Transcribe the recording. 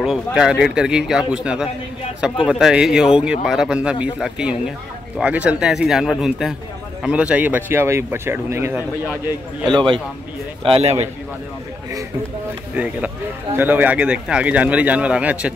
क्या रेट करके क्या पूछना था, सबको पता है ये होंगे 12, 15, 20 लाख के ही होंगे। तो आगे चलते हैं, ऐसे ही जानवर ढूंढते हैं। हमें तो चाहिए बछिया भाई, बछिया ढूंढेंगे ज़्यादा। हेलो भाई, क्या हाल है भाई? देख रहा। चलो भाई आगे देखते हैं, आगे जानवर ही जानवर आ गए अच्छे।